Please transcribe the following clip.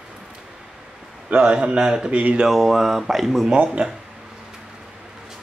Rồi hôm nay là cái video 71 nha.